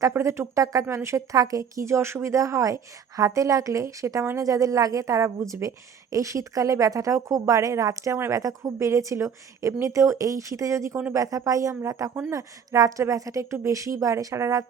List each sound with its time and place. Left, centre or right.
0.1 s a woman's voice: right